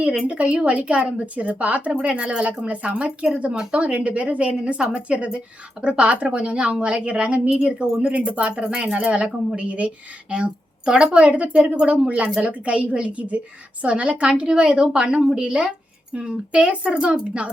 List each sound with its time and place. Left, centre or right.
0.3 s a woman's voice: right
7.5 s a woman's voice: centre